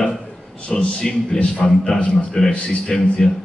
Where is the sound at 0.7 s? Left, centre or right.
Centre.